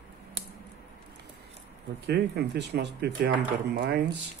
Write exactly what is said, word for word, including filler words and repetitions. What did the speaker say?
Okay, and this must be the amber mines.